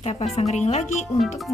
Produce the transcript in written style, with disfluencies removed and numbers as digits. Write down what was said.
Kita pasang ring lagi untuk